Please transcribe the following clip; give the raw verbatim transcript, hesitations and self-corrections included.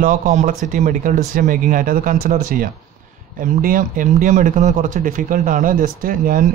Low complexity medical decision making ആയിട്ട് അത് consider ചെയ്യാം. M D M M D M എടുക്കുന്നത് കുറച്ച് ഡിഫിക്കൽട്ടാണ്. ജസ്റ്റ് ഞാൻ.